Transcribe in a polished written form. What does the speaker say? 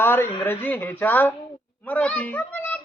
इंग्रजी, हे चार मराठी.